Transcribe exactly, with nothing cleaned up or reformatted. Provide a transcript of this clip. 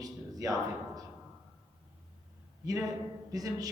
Ziyafettir. Yine bizim